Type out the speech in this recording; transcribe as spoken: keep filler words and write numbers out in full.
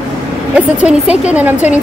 It's the twenty-second and I'm turning